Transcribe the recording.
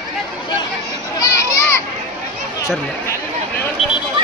ಸರಿ.